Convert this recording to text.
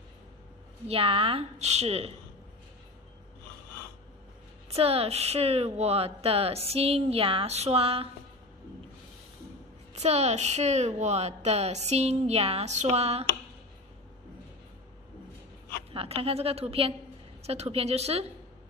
牙齿。这是我的新牙刷。这是我的新牙刷。好，看看这个图片，这图片就是。